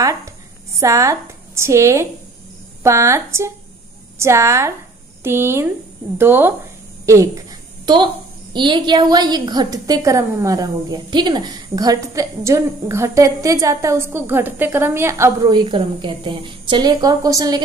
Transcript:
8 7 6 5 4 3 2 1। तो ये क्या हुआ, ये घटते क्रम हमारा हो गया, ठीक है ना। घटते जो घटते जाता है उसको घटते क्रम या अवरोही क्रम कहते हैं। चलिए एक और क्वेश्चन लेके।